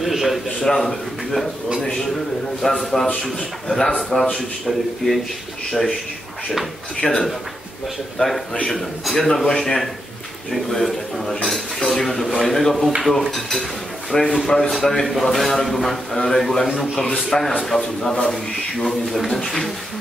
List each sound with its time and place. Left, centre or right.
0.0 s a sound: centre
0.7 s a man's voice: centre
2.6 s a man's voice: centre
4.1 s a man's voice: centre
7.0 s a man's voice: centre
8.2 s a man's voice: left
8.6 s a man's voice: centre